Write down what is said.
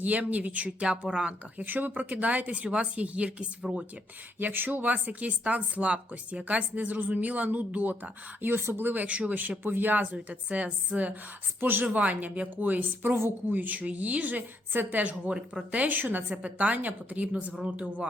Відчуття по ранках. Якщо ви прокидаєтесь, у вас є гіркість в роті, якщо у вас якийсь стан слабкості, якась незрозуміла нудота, і особливо, якщо ви ще пов'язуєте це з споживанням якоїсь провокуючої їжі, це теж говорить про те, що на це питання потрібно звернути увагу.